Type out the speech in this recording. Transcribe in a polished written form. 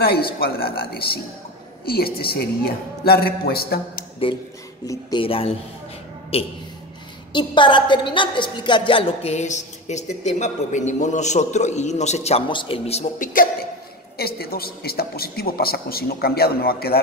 Raíz cuadrada de 5. Y esta sería la respuesta del literal E. Y para terminar de explicar ya lo que es este tema, pues venimos nosotros y nos echamos el mismo piquete. Este 2 está positivo, pasa con signo cambiado, me va a quedar.